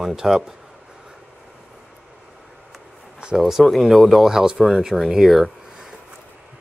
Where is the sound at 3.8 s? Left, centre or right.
Centre.